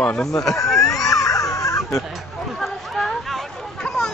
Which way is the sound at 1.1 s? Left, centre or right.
Left.